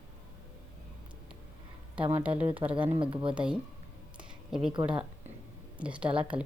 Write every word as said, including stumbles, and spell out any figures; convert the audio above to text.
టమాటాలు త్వరగానే మగ్గిపోతాయి. ఇవి కూడా జస్ట్ అలా కలిపి.